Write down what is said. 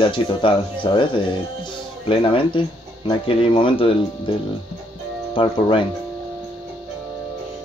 Total, ¿sabes? Plenamente, naquele momento del Purple Rain.